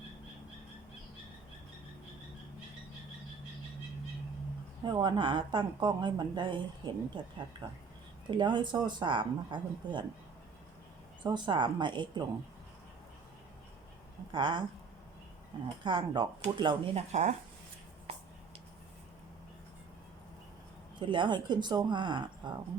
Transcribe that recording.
ให้ออนหาตั้งกล้องให้มันได้เห็นชัดๆก่อนเสร็จแล้วให้โซ่สามนะคะเพื่อนๆโซ่สามมาเอ็กลง นะคะ ข้างดอกพุดเรานี้นะคะ เสร็จแล้วให้ขึ้นโซ่ห้าสอง